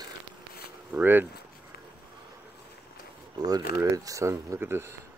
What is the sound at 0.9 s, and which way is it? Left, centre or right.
Speech, right.